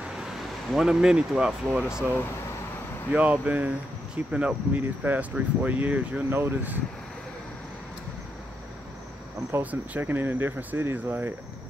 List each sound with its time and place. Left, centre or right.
0.0 s speech: centre
3.1 s speech: centre
9.6 s speech: right